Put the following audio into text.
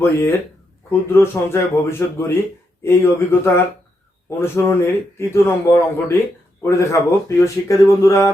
বইয়ের ক্ষুদ্র সঞ্চয় ভবিষ্যৎ গড়ি এই অভিজ্ঞতার অনুসরণের তৃতীয় নম্বর অঙ্কটি করে দেখাবো। প্রিয় শিক্ষার্থী বন্ধুরা,